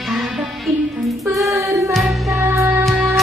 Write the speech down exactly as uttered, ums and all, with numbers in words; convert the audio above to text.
Tabak intan permata.